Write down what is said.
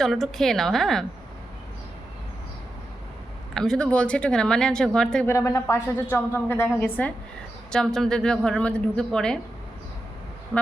চলো একটু খেয়ে নাও। হ্যাঁ, আমি শুধু বলছি একটু খেয়ে নাও, মানে সে ঘর থেকে বেরোবে না। পাশে যে চমচমকে দেখা গেছে, চমচম দেখবে ঘরের মধ্যে ঢুকে পড়ে।